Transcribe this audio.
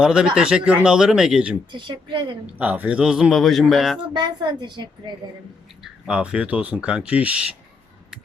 Arada bir teşekkürünü alırım Ege'cim. Teşekkür ederim. Afiyet olsun babacım be. Asıl ben sana teşekkür ederim. Afiyet olsun kankiş.